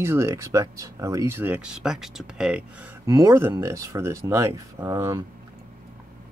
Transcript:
I would easily expect to pay more than this for this knife.